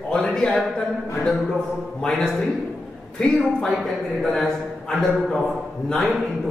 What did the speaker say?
Already I have written under root of minus 3. 3 root 5 can be written as under root of 9 into